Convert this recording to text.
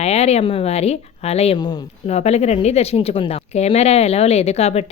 తాయారి అమ్మవారి ఆలయము. లోపలికి రండి, దర్శించుకుందాం. కెమెరా ఎలా లేదు కాబట్టి.